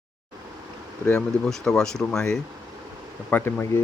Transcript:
तर यामध्ये बघू शकता वॉशरूम आहे. पाठीमागे.